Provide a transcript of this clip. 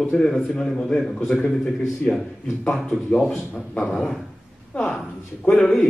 Potere razionale moderno, cosa credete che sia? Il patto di Hobbes? Ma va là. Ah, dice, quello lì.